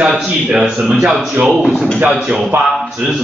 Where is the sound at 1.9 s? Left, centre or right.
Right.